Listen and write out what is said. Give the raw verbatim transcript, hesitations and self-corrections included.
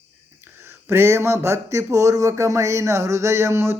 ప్రేమ భక్తిపూర్వకమైన హృదయము.